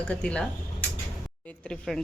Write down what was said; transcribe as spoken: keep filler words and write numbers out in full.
ಆಗತ್ತಿಲ್ಲ ಐತ್ರಿ ಫ್ರೆಂಡ್ಸ್.